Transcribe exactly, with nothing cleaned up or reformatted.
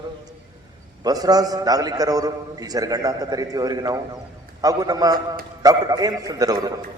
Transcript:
ಬಸವರಾಜ್ ನಾಗಲಿಕರ್ ಅವರು, ಟೀಚರ್ ಗಂಡ ಅಂತ ಕರಿತೀವಿ ಅವರಿಗೆ ನಾವು, ಹಾಗೂ ನಮ್ಮ ಡಾಕ್ಟರ್ ಎಂ ಸುಂದರ್ ಅವರು.